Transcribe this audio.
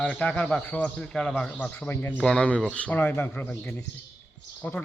আর টাকার বাক্স আছে, টাকা বাক্স ভাঙ্গা নিছে। প্রণামী বাক্স। প্রণামী বাক্স ভাঙ্গা নিছে। কত।